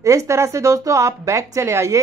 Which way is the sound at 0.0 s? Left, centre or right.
Right.